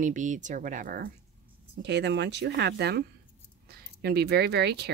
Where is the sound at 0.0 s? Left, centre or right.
Right.